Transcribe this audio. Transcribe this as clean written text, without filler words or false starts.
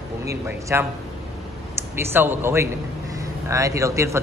4700. Đi sâu vào cấu hình đấy. Đấy, thì đầu tiên phần.